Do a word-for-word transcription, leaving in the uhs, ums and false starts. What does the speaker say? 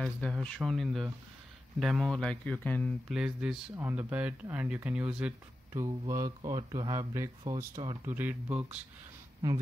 As they have shown in the demo, like you can place this on the bed and you can use it to work or to have breakfast or to read books.